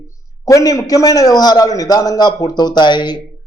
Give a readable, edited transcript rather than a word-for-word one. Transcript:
కొన్ని ముఖ్యమైన వ్యవహారాలు నిదానంగా పూర్తవుతాయి.